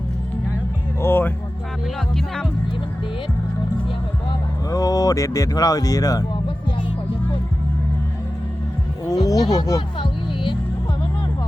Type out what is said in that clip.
โอ้ย พาไปลอกกินทำ มันเด็ดเสียข่อยบ่ โอ้เด็ดเด็ดของเราอีหลีเด้อ บอกว่าเสียข่อยจะคน โอ้โห เฝ้าอีหลี ข่อยมานอนเฝ้า